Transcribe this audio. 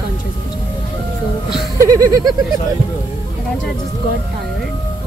Conscious. So Akanksha just got tired.